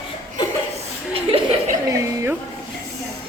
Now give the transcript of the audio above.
അയ്യോ.